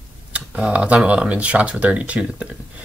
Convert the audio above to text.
I mean, shots were 32 to 30.